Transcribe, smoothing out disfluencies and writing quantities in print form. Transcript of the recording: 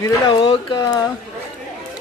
Mira la boca.